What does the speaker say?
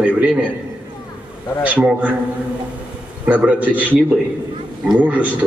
Время смог набраться силы, мужества.